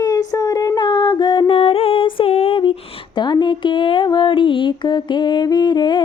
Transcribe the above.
સુર નાગ નરે સેવી, તને કેવડીક કેવી રે.